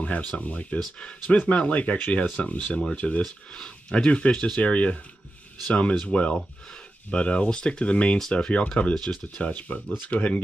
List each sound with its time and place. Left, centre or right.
0.4 s speech: left
1.4 s speech: left
2.1 s speech: left
3.5 s speech: left
4.6 s speech: left
8.9 s speech: centre
9.4 s speech: left